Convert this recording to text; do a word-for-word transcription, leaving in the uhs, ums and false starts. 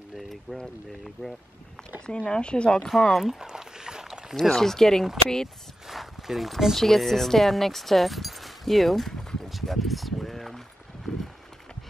Egg, rotten egg, rotten. See, now she's all calm. Yeah. She's getting treats. Getting to And she gets to stand next to you. And she got to swim.